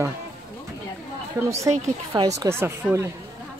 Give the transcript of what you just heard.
Eu não sei o que que faz com essa folha.